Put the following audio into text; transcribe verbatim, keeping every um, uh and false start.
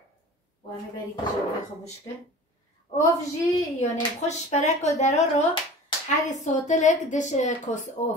و همه بری که جوابی خوبوش کن. اوف جی یعنی خوش پرکو درا رو هری صوتلک دش کس اوف.